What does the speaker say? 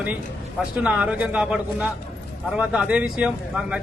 First నా ఆరోగ్యం కాపాడుకున్నా, తర్వాత అదే విషయం నాకు.